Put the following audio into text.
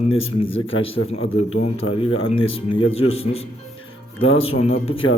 Anne isminizi, karşı tarafın adı, doğum tarihi ve anne ismini yazıyorsunuz. Daha sonra bu kağıdı